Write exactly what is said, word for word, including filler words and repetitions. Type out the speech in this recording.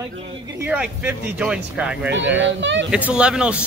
You can hear like fifty joints crack right there. It's eleven oh